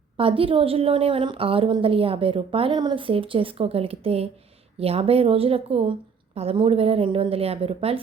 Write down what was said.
10 రోజుల్లోనే మనం 650 రూపాయలను మనం సేవ్ చేసుకోగలిగితే 50 రోజులకు 13,250 రూపాయలు.